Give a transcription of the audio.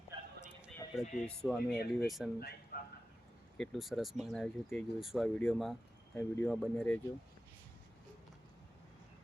આપણે જોઈશું આનું એલિવેશન કેટલું સરસ બનાવ્યું છે તે જોઈશું આ વિડીયોમાં. તમે વિડીયોમાં બને રહેજો.